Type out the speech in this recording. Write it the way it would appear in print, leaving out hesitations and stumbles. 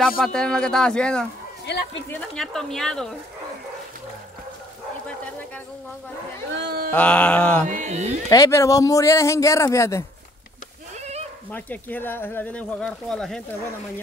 La Paterna lo que estaba haciendo. En las piscinas me ha tomeado. Y Paterna carga un hongo así. Ah. Ey, pero vos murieras en guerra, fíjate. Más que aquí se la vienen a jugar toda la gente de buena mañana.